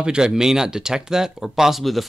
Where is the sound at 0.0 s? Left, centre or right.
Right.